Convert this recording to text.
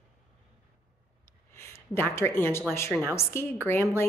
Dr. Angela Chernowski, Grambling